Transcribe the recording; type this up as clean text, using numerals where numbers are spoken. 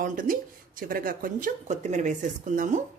బాగుంటుంది. చివరిగా కొంచెం కొత్తిమీర వేసేసుకుందాము.